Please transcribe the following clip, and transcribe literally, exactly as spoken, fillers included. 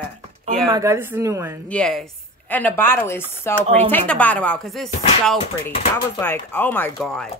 Oh yeah. My God, this is a new one. Yes. And the bottle is so pretty. Oh Take the God. bottle out because it's so pretty. I was like, oh my God.